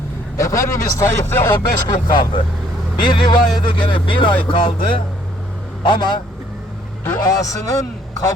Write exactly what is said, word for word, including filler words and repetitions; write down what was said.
Efendimiz Taif'te on beş gün kaldı. Bir rivayete göre bir ay kaldı ama duasının kabul